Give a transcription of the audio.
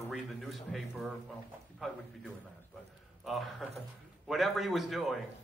Read the newspaper. Well, he probably wouldn't be doing that, but whatever he was doing.